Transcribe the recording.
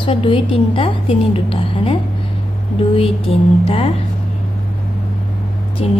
2 3টা 3 2টা, হয়নে? 2 3টা 3।